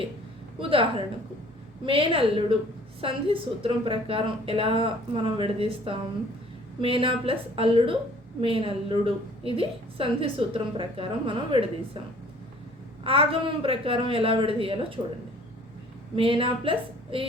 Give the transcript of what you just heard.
ఉదాహరణకు మేనల్లుడు సంధి సూత్రం ప్రకారం ఎలా మనం విడదీస్తాం? మేనా ప్లస్ అల్లుడు మేనల్లుడు. ఇది సంధి సూత్రం ప్రకారం మనం విడదీసాం. ఆగమం ప్రకారం ఎలా విడదీయాలో చూడండి. మేనా ప్లస్ ఈ